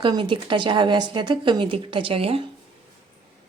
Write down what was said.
कमी तिखटाच्या हव्या असल्या तर कमी तिखटाच्या घ्या.